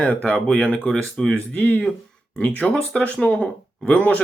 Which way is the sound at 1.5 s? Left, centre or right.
Left.